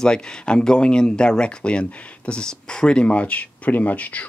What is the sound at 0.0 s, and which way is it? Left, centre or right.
Speech, left.